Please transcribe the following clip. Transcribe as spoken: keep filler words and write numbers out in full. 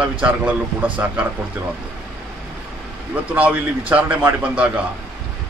ವಿಚಾರಗಳಲ್ಲೂ ಕೂಡ ಸಹಕಾರ ಕೊಡ್ತಿರುವಂಥದ್ದು. ಇವತ್ತು ನಾವು ಇಲ್ಲಿ ವಿಚಾರಣೆ ಮಾಡಿ ಬಂದಾಗ.